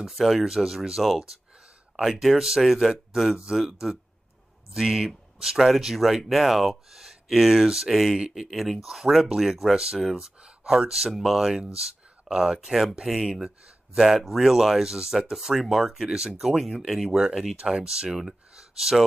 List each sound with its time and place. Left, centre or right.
0.0 s speech: centre
4.7 s speech: centre
16.4 s speech: centre